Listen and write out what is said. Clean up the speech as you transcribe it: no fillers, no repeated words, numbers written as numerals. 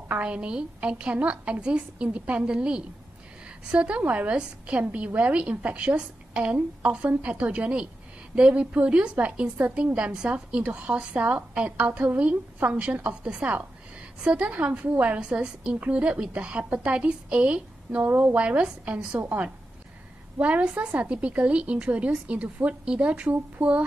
RNA and cannot exist independently. Certain viruses can be very infectious and often pathogenic. They reproduce by inserting themselves into host cell and altering function of the cell. Certain harmful viruses included with the hepatitis A, norovirus, and so on. Viruses are typically introduced into food either through poor